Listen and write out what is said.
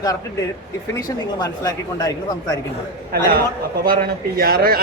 Correct definition നിങ്ങൾ മനസ്സിലാക്കിക്കൊണ്ടായിരിക്കണം സംസാരിക്കേണ്ടത്. അല്ല, അപ്പൊ പറയണ PR.